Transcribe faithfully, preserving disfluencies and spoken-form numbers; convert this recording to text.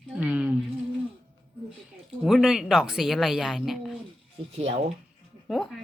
อืม หูยนี่ดอกสีอะไรยายเนี่ย สีเขียว โอ้